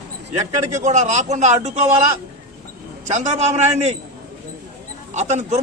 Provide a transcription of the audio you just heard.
ఎక్కడికి కూడా రాకుండా అడ్డుకోవాలా. చంద్రబాబు నాయుడిని అతని.